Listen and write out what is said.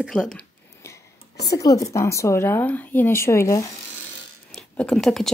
Sıkıladım. Sıkıladıktan sonra yine şöyle bakın takacağım.